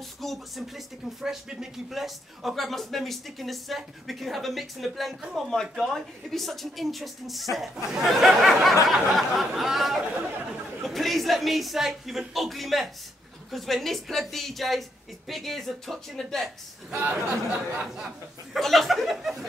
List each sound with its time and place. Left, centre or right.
0.2 s speech: centre
16.9 s speech: right
17.7 s a sound: centre
18.5 s speech: centre